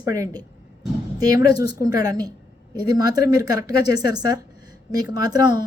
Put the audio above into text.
పడండి, దేవుడే చూసుకుంటాడని. ఇది మాత్రం మీరు కరెక్ట్గా చేశారు సార్. మీకు మాత్రం.